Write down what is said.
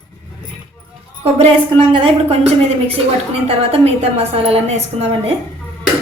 కొబ్బరి వేసుకున్నాం కదా, ఇప్పుడు కొంచెం ఇది మిక్సీ పట్టుకున్న తర్వాత మిగతా మసాలాలన్నీ వేసుకుందామండి.